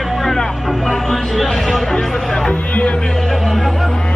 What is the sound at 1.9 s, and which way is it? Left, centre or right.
Music, centre.